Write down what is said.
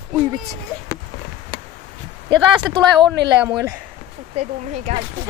Ui vitsi. Ja tästä tulee Onnille ja muille. Ettei tuu mihinkään.